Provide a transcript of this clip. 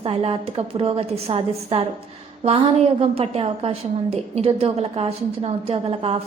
స్థాయిలో ఆర్థిక పురోగతి సాధిస్తారు. వాహన యోగం పట్టే అవకాశం ఉంది. నిరుద్యోగులకు ఆశించిన ఉద్యోగాలకు.